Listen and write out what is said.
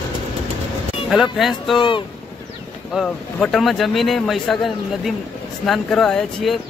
Hello friends, તો હોટલમાં જમીને મહીસાગર નદી સ્નાન કરવા આવ્યા છીએ.